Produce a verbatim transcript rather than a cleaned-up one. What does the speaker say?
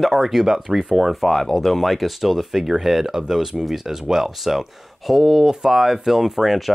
To argue about three, four, and five, although Mike is still the figurehead of those movies as well. So, whole five film franchise.